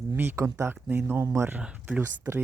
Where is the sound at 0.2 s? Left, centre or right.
Right.